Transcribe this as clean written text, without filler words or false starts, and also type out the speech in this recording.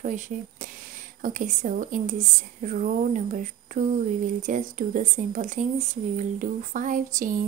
Crochet. Okay, so in this row number 2 we will just do the simple things. We will do 5 chains.